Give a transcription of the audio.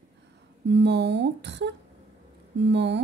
Montre.